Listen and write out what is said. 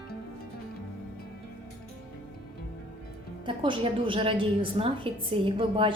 Також я дуже радію знахідці, як ви бачите.